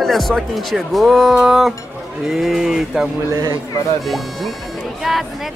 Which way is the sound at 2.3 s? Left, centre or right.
Centre.